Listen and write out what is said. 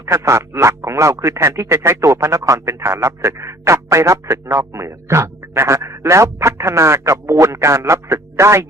ทธศาสตร์หลักของเราคือแทนที่จะใช้ตัวพระนครเป็นฐานรับศึก กลับไปรับศึกนอกเมือง ครับ นะฮะแล้วพัฒนากระบวนการรับศึกได้